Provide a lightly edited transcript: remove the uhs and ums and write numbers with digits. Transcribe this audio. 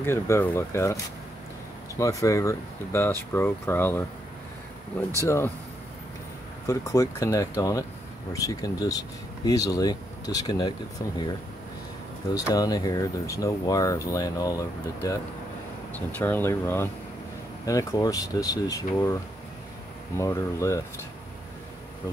Get a better look at it. It's my favorite, the BassPro Prowler. Let's put a quick connect on it where she can just easily disconnect it from here. Goes down to here. There's no wires laying all over the deck. It's internally run. And of course, this is your motor lift.